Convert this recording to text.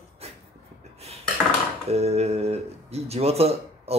Bir civata.